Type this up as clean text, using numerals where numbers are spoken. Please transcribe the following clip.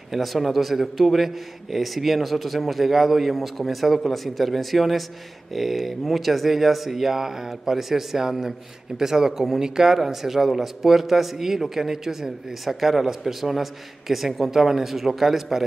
En la zona 12 de octubre, si bien nosotros hemos llegado y hemos comenzado con las intervenciones, muchas de ellas ya al parecer se han empezado a comunicar, han cerrado las puertas y lo que han hecho es sacar a las personas que se encontraban en sus locales para